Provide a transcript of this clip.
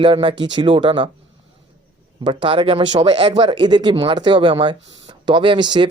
না কি ছিল ওটা না, বাট তার আগে আমি সবাই একবার এদেরকে মারতে হবে আমায়, তবে আমি সেফ।